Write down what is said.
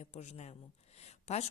Пожнемо.